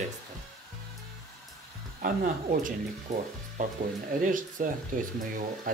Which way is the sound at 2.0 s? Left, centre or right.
Right.